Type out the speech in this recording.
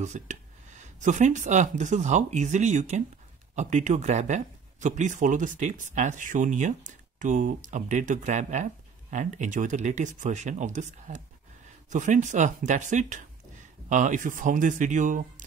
Use it. So friends, this is how easily you can update your Grab app. So please follow the steps as shown here to update the Grab app and enjoy the latest version of this app. So friends, that's it. If you found this video